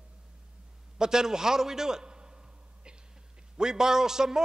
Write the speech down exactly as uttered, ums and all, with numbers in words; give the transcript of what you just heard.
But then how do we do it? We borrow some more.